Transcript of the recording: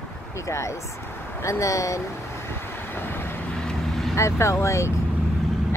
You guys. And then I felt like